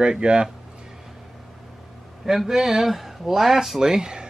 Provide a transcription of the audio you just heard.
Great guy. And then lastly,